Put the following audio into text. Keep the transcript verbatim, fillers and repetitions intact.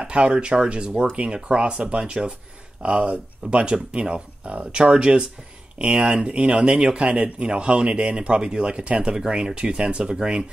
Powder charge is working across a bunch of uh, a bunch of you know uh, charges, and you know, and then you'll kind of you know hone it in and probably do like a tenth of a grain or two tenths of a grain.